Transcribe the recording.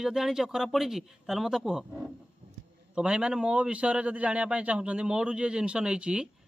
ଯଦି ଆଣିଛ ଖରାପ ପଡ଼ିଛି, ତାହେଲେ ମୋତେ କୁହ। ତ ଭାଇମାନେ, ମୋ ବିଷୟରେ ଯଦି ଜାଣିବା ପାଇଁ ଚାହୁଁଛନ୍ତି, ମୋଠୁ ଯିଏ ଜିନିଷ ନେଇଛି।